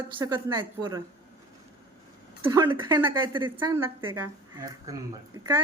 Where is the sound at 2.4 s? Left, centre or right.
Centre.